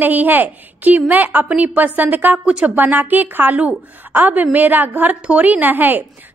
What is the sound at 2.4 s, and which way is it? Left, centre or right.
Speech, right.